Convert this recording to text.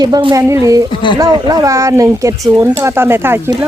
เบิ่งแม่นอีหลีเล่าว่า170แต่ว่าตอนในถ่ายคลิปแล้ว